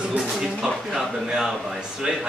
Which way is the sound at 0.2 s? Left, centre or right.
Centre.